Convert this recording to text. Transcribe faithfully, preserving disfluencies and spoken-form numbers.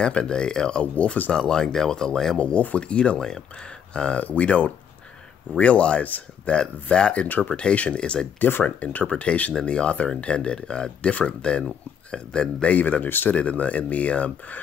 Happened. A, a wolf is not lying down with a lamb. A wolf would eat a lamb. Uh, we don't realize that that interpretation is a different interpretation than the author intended, uh, different than than they even understood it in the in the um,